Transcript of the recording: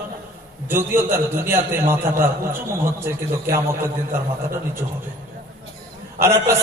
যদিও তার দুনিয়াতে মাথাটা উঁচু মনে হচ্ছে, কিন্তু কিয়ামতের দিন তার মাথাটা নিচু হবে। আর একটা।